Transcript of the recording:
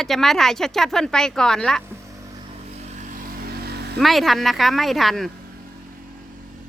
จะมาถ่ายชัดๆเพิ่นไปก่อนละ ไม่ทันนะคะ ไม่ทัน